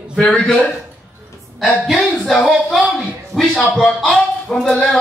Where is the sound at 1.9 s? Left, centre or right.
Centre.